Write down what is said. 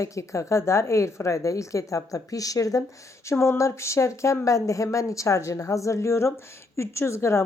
Dakika kadar airfryer'da ilk etapta pişirdim. Şimdi onlar pişerken ben de hemen iç harcını hazırlıyorum. 300 gram.